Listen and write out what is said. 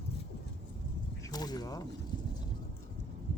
겨울이라.